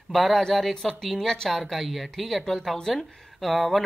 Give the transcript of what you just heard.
12,103 या 4 का ही है, ठीक है, 12,100।